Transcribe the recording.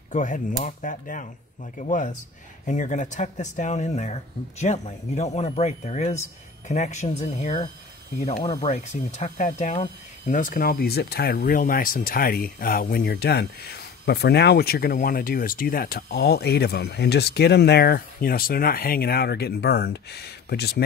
Go ahead and lock that down like it was, and you're going to tuck this down in there gently. You don't want to break. There is connections in here you don't want to break, so you can tuck that down, and those can all be zip tied real nice and tidy when you're done. But for now, what you're going to want to do is do that to all 8 of them and just get them there, so they're not hanging out or getting burned, but just make